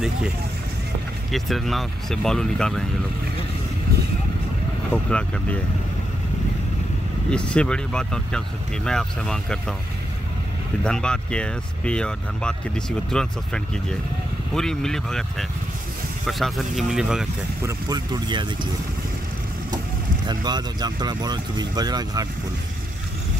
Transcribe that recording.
देखिए किस तरह नाव से बालू निकाल रहे हैं ये लोग, खोखला कर दिए। इससे बड़ी बात और क्या हो सकती है। मैं आपसे मांग करता हूँ कि धनबाद के एसपी और धनबाद के डीसी को तुरंत सस्पेंड कीजिए। पूरी मिली भगत है, प्रशासन की मिली भगत है। पूरा पुल टूट गया। देखिए धनबाद और जामताड़ा बॉर्डर के बीच बजरा घाट पुल।